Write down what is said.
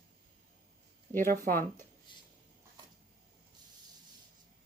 Ієрофант.